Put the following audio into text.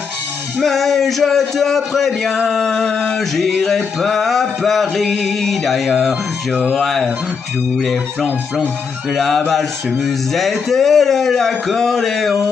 Mais je te préviens, j'irai pas à Paris. D'ailleurs, j'aurai tous les flonflons de la valse musette et de l'accordéon.